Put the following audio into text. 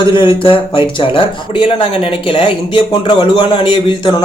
பதிலளித்த பயிற்சியாளர், அப்படியெல்லாம் நாங்க நினைக்கல, இந்தியா போன்ற வலுவான அணியை வீழ்த்தணும்னா